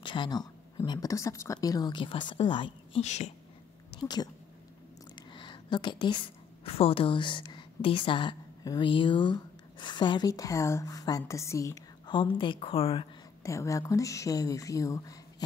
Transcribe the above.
Channel. Remember to subscribe below, give us a like and share. Thank you. Look at these photos. These are real fairy tale fantasy home decor that we are going to share with you.